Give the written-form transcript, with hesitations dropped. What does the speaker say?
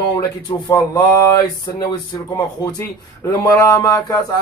ولا كيتوفى، الله يسترنا ويستركم اخوتي. المرأة ما.